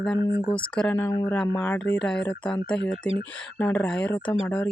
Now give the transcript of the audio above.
ಅದಕ್ಕೋಸ್ಕರ ನಾವು ಮಾಡಿರಿ ರಾಯರ ವ್ರತ ಅಂತ ಹೇಳ್ತೀನಿ. ನಾನು ರಾಯರ ವ್ರತ ಮಾಡೋರಿಗೆ.